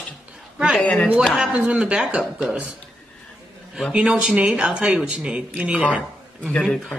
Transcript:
Right. Okay, and it's done. What happens when the backup goes? Well, You know what you need? I'll tell you what you need. You need car. You go to the car.